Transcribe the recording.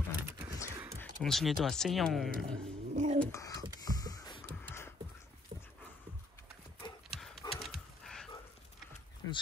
용순이도 왔어요.